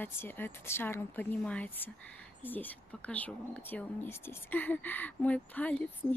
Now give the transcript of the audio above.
Этот шар, он поднимается. Здесь вот покажу вам, где у меня здесь мой палец.